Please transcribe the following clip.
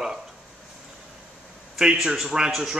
Features of Rancher's